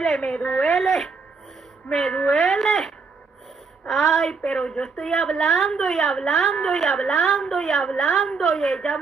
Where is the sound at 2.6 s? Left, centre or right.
Centre.